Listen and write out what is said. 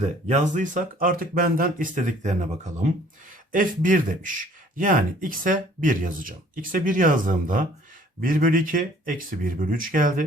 Yazdıysak artık benden istediklerine bakalım. F1 demiş. Yani x'e 1 yazacağım. X'e 1 yazdığımda 1 bölü 2 eksi 1 bölü 3 geldi.